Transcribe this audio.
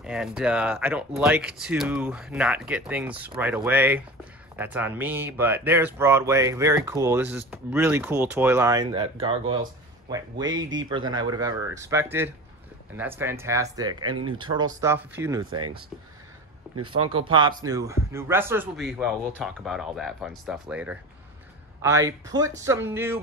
And I don't like to not get things right away. That's on me, but there's Broadway. Very cool. This is really cool toy line that Gargoyles went way deeper than I would have ever expected. And that's fantastic. Any new turtle stuff? A few new things. New Funko Pops, new wrestlers will be, well, we'll talk about all that fun stuff later. I put some new